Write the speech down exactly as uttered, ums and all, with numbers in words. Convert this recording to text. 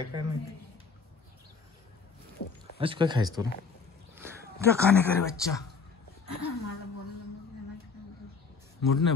काय माहिती. आज काय खायचं तुला? क्या खाने का रे बच्चा? मला बोलायला मूड नाही.